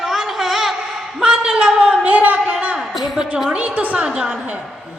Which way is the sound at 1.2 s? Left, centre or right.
Centre.